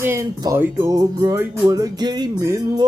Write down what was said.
And fight, alright, what a game in.